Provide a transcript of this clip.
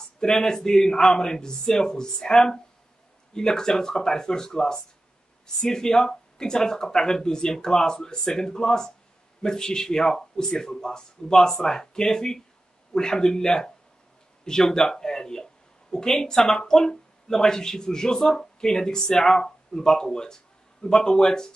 الترانات دايرين عامرين بزاف والزحام. الا كنتي غادي تقطع ال first class سير فيها، كنتي غادي تقطع غير ال deuxième classe ولا ال second class ما تمشيش فيها وسير في الباص. الباص راه كافي والحمد لله جوده عالية. وكاين التنقل الا بغيتي تمشي في الجزر، كاين هذيك الساعة الباطوات. الباطوات.